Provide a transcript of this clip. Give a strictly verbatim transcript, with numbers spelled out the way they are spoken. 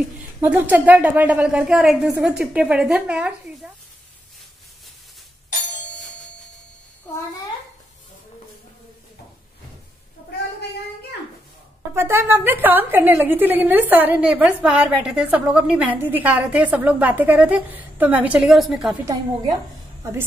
मतलब चद्दर double double करके और एक दूसरे को चिपटे पड़े थे। मैं और शीजा। कौन है? कपड़े वाले भैया हैं क्या? और पता है मैं अपने काम करने लगी थी, लेकिन मेरे सारे नेबर्स बाहर बैठे थे, सब लोग अपनी मेहंदी दिखा रहे थे, सब लोग बातें कर रहे थे, तो मैं भी चली गई और उसमें काफी टाइम हो गया। अभी।